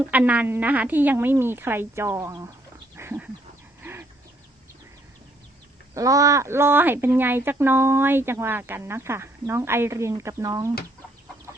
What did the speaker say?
อนันต์นะคะ ที่ยังไม่มีใครจอง รอให้เป็นไงจักน้อยจังว่ากันนะคะ น้องไอรินกับน้อง